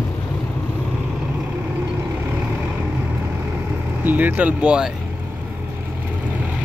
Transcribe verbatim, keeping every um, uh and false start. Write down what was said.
Little boy.